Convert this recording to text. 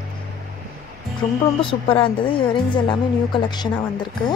ரொம்ப ரொம்ப சூப்பராக இருந்தது. இயரிங்ஸ் எல்லாமே நியூ கலெக்ஷனாக வந்திருக்கு.